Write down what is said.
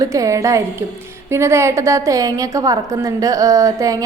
കേടായിരിക്കും. പിന്നെ ഏട്ടതാ തേങ്ങയൊക്കെ വറക്കുന്നുണ്ട്. തേങ്ങ.